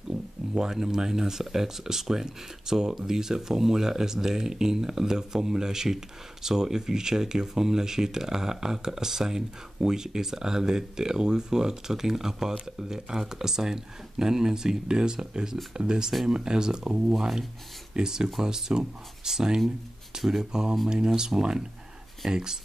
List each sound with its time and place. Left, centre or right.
0.6 s speech: centre